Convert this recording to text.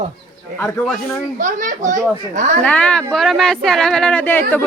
আর কেউ বাকি নাই? আর কেউ আছে? না, বড় মাছ সেলা ফেলারা দেয় তো।